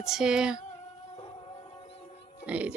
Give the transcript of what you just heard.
আছে। এই।